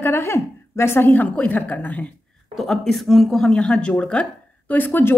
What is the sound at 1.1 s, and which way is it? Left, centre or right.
Speech, left.